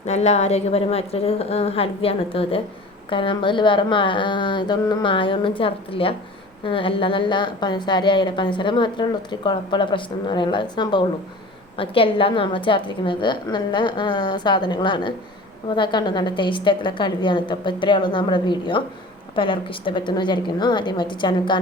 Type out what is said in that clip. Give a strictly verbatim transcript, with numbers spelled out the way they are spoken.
നല്ല ആരോഗ്യപരമായിട്ടൊരു ഹൽവയാണ് കേട്ടോ ഇത്. കാരണം നമ്മളതിൽ വേറെ മാ ഇതൊന്നും മായമൊന്നും ചേർത്തില്ല. എല്ലാം നല്ല പഞ്ചസാര ആയാലും പഞ്ചസാര മാത്രമേ ഉള്ളൂ ഇത്തിരി കുഴപ്പമുള്ള പ്രശ്നം എന്ന് പറയാനുള്ള സംഭവമുള്ളൂ. ബാക്കിയെല്ലാം നമ്മൾ ചേർത്തിരിക്കുന്നത് നല്ല സാധനങ്ങളാണ്. അപ്പോൾ അതൊക്കെ കണ്ടു, നല്ല ടേസ്റ്റായിട്ടുള്ള ഹൽവയാണ് കേട്ടോ. അപ്പോൾ ഇത്രയേ ഉള്ളൂ നമ്മുടെ വീഡിയോ. അപ്പോൾ എല്ലാവർക്കും ഇഷ്ടപ്പെട്ടെന്ന് വിചാരിക്കുന്നു. ആദ്യമായിട്ട് ചാനൽ.